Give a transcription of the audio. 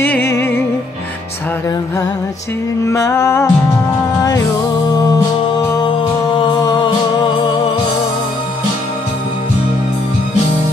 사랑하지 마요.